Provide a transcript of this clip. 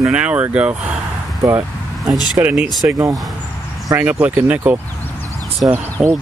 An hour ago, but I just got a neat signal, rang up like a nickel. It's a old